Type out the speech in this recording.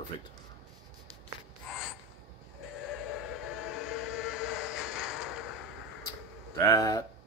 Perfect. That.